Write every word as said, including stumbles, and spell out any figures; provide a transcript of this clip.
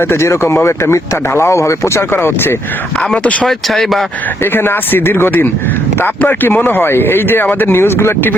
যেরকম ভাবে একটা মিথ্যা ঢালাও ভাবে প্রচার করা হচ্ছে, আমরা তো স্বেচ্ছায় বা এখানে আসছি দীর্ঘদিন, তা আপনার কি মনে হয় এই যে আমাদের নিউজগুলো টিভি?